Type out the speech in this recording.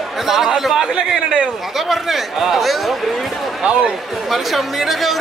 ഫഹദ് ഫാസിലൊക്കെ എങ്ങനെയുണ്ടായിരുന്നു? അതാ പറഞ്ഞേ, അതായത് ഷമ്മിയുടെ ഒക്കെ.